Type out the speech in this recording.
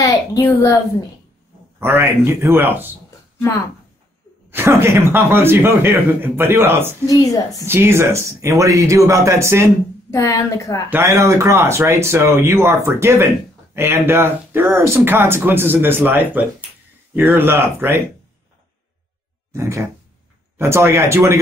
That you love me. All right, and who else? Mom. Okay, Mom loves you. Okay, but who else? Jesus. Jesus. And what did he do about that sin? Die on the cross. Died on the cross, right? So you are forgiven. And there are some consequences in this life, but you're loved, right? Okay. That's all I got. Do you want to go?